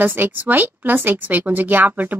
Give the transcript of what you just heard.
Plus xy plus xy, கொஞ்சம் gap விட்டு.